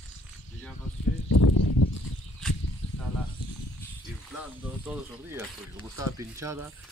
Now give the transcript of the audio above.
Digamos que estala inflando todos os días, porque como estaba pinchada.